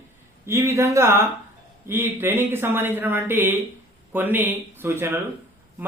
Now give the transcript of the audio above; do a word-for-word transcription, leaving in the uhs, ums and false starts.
ఈ విధంగా ఈ ట్రైనింగ్కి సంబంధించినటువంటి కొన్ని సూచనలు.